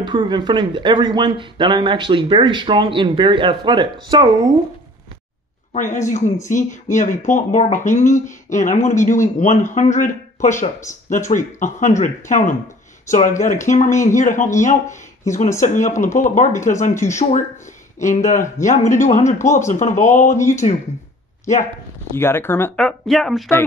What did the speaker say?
Prove in front of everyone that I'm actually very strong and very athletic. So, alright, as you can see, we have a pull-up bar behind me, and I'm going to be doing 100 push-ups. That's right, 100, count them. So I've got a cameraman here to help me out. He's going to set me up on the pull-up bar because I'm too short. And yeah, I'm going to do 100 pull-ups in front of all of YouTube. Yeah. You got it, Kermit? Yeah, I'm struggling.